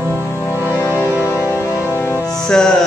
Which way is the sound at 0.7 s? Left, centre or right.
Left.